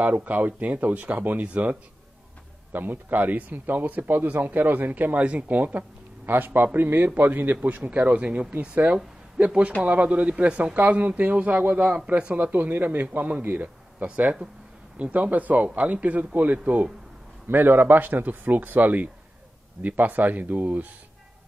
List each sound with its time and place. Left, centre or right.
0.0 s a man's voice: right
17.5 s a man's voice: right